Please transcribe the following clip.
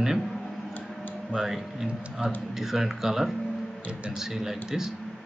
Name by in a different color. You can see like this.